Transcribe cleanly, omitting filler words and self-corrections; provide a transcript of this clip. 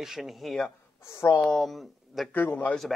Here from that Google knows about.